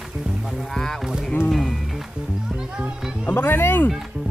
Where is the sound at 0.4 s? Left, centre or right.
Centre.